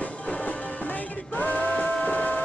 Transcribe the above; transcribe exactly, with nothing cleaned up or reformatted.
Make it grow.